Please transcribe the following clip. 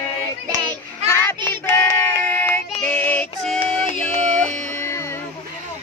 Birthday, happy birthday to you.